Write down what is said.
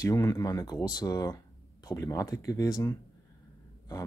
Beziehungen immer eine große Problematik gewesen.